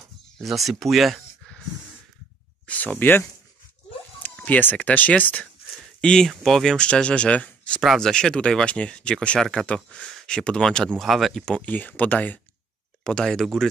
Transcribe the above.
Zasypuję sobie. Piesek też jest. I powiem szczerze, że sprawdza się. Tutaj właśnie gdzie kosiarka, to się podłącza dmuchawę i podaje do góry.